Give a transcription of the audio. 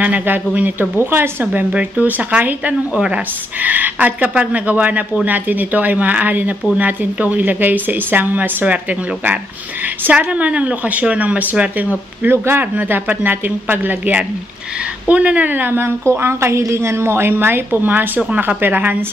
Na gagawin ito bukas, November 2, sa kahit anong oras. At kapag nagawa na po natin ito ay maaari na po natin itong ilagay sa isang maswerteng lugar. Saan naman ang lokasyon ng maswerteng lugar na dapat nating paglagyan? Una na lamang, kung ang kahilingan mo ay may pumasok na kaperahan.